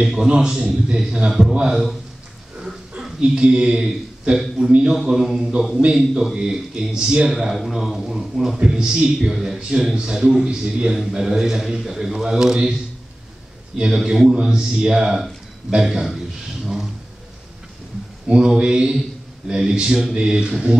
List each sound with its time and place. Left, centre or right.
0.0 s a man's voice: centre
3.0 s a man's voice: centre
7.7 s a man's voice: centre
11.0 s a man's voice: centre
13.7 s a man's voice: centre
16.6 s vehicle: centre
18.3 s a man's voice: right